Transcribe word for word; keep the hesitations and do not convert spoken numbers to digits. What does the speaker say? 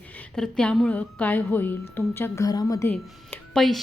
तर त्यामुळं काय होईल, तुमच्या घरामध्ये पैसे.